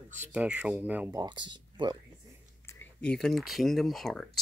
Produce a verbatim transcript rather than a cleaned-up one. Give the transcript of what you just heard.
Special mailboxes. Well, even Kingdom Hearts.